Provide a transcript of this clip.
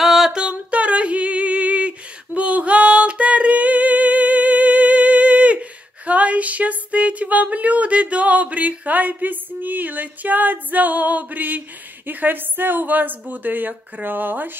Святом, дорогі бухгалтери! Хай щастить вам, люди добрі, хай пісні летять за обрій, і хай все у вас буде як краще.